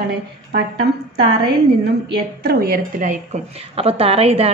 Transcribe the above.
പട്ടം തറയിൽ നിന്നും എത്ര ഉയരത്തിലായിരിക്കും? അപ്പോൾ തറ ഇതാണ്.